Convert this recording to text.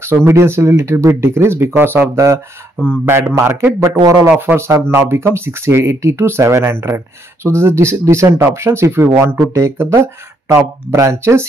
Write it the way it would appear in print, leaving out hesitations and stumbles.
So median salary a little bit decreased because of the bad market, but overall offers have now become 680 to 700. So this is decent options if you want to take the top branches.